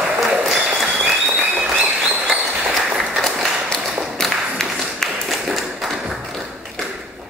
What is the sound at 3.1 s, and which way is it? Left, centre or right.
Run, centre.